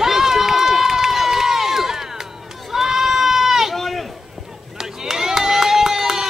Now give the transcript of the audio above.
Slide! Yeah!